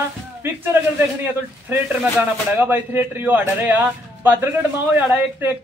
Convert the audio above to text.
Picture अगर देखनी है तो थिएटर में जाना पड़ेगा भाई। थिएटर यो आड़ा रहा बहादुरगढ़ में याड़ा एक।